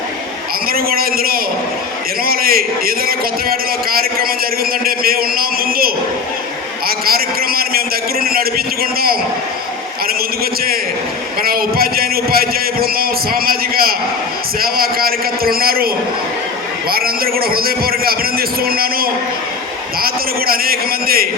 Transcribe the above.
అందరూ కూడా ఇందులో ఇన్వాల్వ్ అయ్యి ఏదైనా కొత్తపేటలో కార్యక్రమం జరిగిందంటే మేము ఉన్నాం ముందు, ఆ కార్యక్రమాన్ని మేము దగ్గరుండి నడిపించుకుంటాం అని ముందుకొచ్చే మన ఉపాధ్యాయుని ఉపాధ్యాయ బృందం, సామాజిక సేవా కార్యకర్తలు ఉన్నారు. వారందరూ కూడా హృదయపూర్వకంగా అభినందిస్తూ ఉన్నాను. దాతలు కూడా అనేక మంది.